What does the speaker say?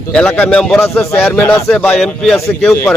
এলাকায় মেম্বার আছে, চেয়ারম্যান আছে বা এমপি আছে, কেউ করে।